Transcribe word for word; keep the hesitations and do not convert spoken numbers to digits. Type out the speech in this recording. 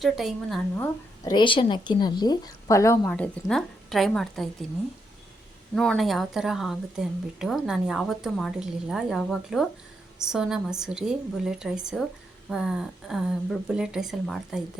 Time ನಾನು ration ಅಕ್ಕಿನಲ್ಲಿ pulao ಮಾಡೋದನ್ನು try ಮಾಡ್ತಾಯಿದ್ದೀನಿ. ನೋಡೋಣ ಯಾವ ಥರ ಆಗುತ್ತೆ ಅಂದ್ಬಿಟ್ಟು. ನಾನು ಯಾವತ್ತೂ ಮಾಡಿರಲಿಲ್ಲ, ಯಾವಾಗಲೂ Sona Masuri bullet rice bullet ರೈಸಲ್ಲಿ ಮಾಡ್ತಾಯಿದ್ದೆ.